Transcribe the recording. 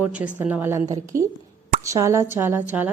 చేస్తున్న వాళ్ళందరికీ చాలా చాలా చాలా.